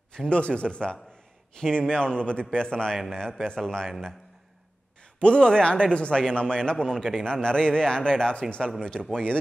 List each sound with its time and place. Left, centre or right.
0.3 s speech: left
3.1 s speech: centre
5.2 s speech: left